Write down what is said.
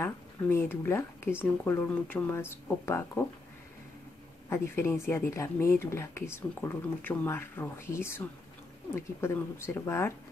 Médula, que es de un color mucho más opaco, a diferencia de la médula, que es un color mucho más rojizo. Aquí podemos observar.